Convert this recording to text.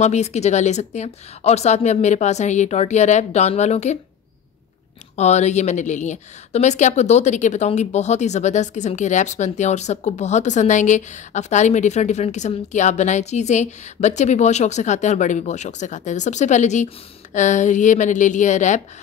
भी इसकी जगह ले सकते हैं। और साथ में अब मेरे पास हैं ये tortilla rap don वालों के, और ये मैंने ले लिए हैं। तो मैं इसके आपको दो तरीके बताऊंगी, बहुत ही ज़बरदस्त किस्म के रैप्स बनते हैं और सबको बहुत पसंद आएंगे। अफ्तारी में डिफरेंट डिफरेंट किस्म की आप बनाएं चीज़ें, बच्चे भी बहुत शौक़ से खाते हैं और बड़े भी बहुत शौक़ से खाते हैं। तो सबसे पहले जी ये मैंने ले लिया है रैप।